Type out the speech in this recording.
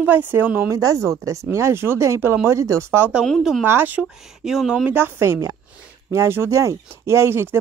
Vai ser o nome das outras. Me ajudem aí, pelo amor de Deus. Falta um do macho e o nome da fêmea. Me ajudem aí. E aí, gente,